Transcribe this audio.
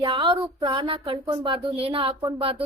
ಯಾರು ಪ್ರಾಣ ಕಳ್ಕೊಂಬಾರ್ದು, ನೇಣ ಹಾಕೊಂಡ್ಬಾರ್ದು.